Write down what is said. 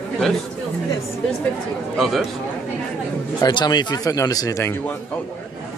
This? This. There's 15. Oh, this? All right, tell me if you've noticed anything. You want? Oh.